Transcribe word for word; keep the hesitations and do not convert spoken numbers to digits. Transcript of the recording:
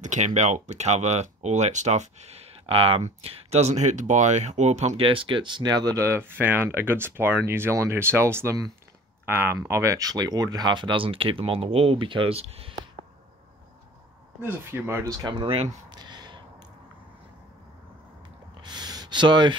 The cambelt, the cover, all that stuff. Um, doesn't hurt to buy oil pump gaskets now that I've found a good supplier in New Zealand who sells them. Um, I've actually ordered half a dozen to keep them on the wall because there's a few motors coming around. So